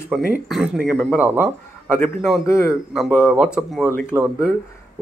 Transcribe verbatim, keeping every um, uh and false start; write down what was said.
பண்ணி நீங்கள் மெம்பர் ஆகலாம். அது எப்படின்னா வந்து நம்ம வாட்ஸ்அப் லிங்க்கில் வந்து.